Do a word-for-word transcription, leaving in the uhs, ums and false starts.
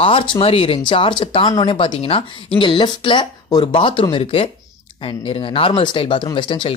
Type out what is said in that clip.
Arch மாதிரி இருந்துச்சு. ஆர்ச்சை தாண்டோன்னே பார்த்தீங்கன்னா இங்கே லெஃப்ட்டில் ஒரு பாத்ரூம் இருக்குது. அண்ட் இருங்க, normal style bathroom, western style.